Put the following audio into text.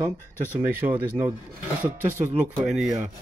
Sump, just to make sure there's no, just to look for any